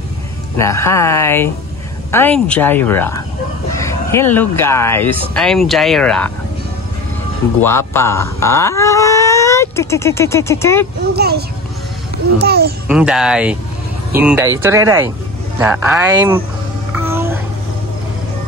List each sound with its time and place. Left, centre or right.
0.6 s speech: centre
7.6 s speech: centre
11.1 s a child's voice: right
12.8 s speech: centre
17.0 s a sound: centre